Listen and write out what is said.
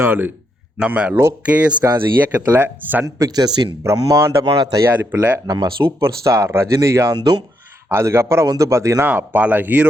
நம்ம லோகேஷ் கனகராஜ் இயக்கத்தில் சன் பிக்சர்ஸின் பிரம்மாண்டமான தயாரிப்பில் நம்ம சூப்பர் ஸ்டார் ரஜினிகாந்தும் அதுக்கப்புறம் வந்து பார்த்திங்கன்னா பல ஹீரோ.